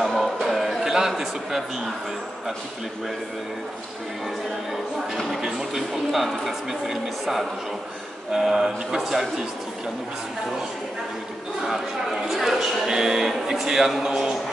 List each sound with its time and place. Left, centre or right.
0.0 s a sound: centre
5.1 s speech: centre
11.6 s a man's voice: centre